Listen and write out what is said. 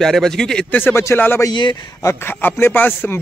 प्यारे बच्चे, क्योंकि इतने से बच्चे लाला भाई ये अपने पास।